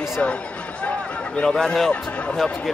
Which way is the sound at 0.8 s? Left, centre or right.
Left.